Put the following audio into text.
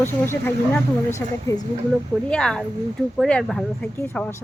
বসে বসে থাকি না, তোমাদের সাথে ফেসবুকগুলো করি আর ইউটিউব করি আর ভালো থাকি সবার সাথে।